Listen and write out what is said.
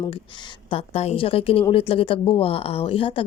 Tatay. Unya kay kining ulit lagi tagbuwa aw ihatag.